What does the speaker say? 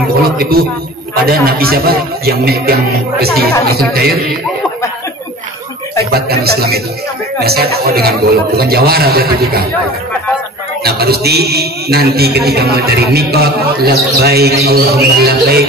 Golok itu kepada Nabi siapa yang megang besi langsung cair. Hebatkan Islam itu. Nah, saya dakwah dengan golok, bukan jawara berarti, bukan. Nah, Pak Rusdi nanti ketika mulai dari mikot, labbaik Allahumma labbaik.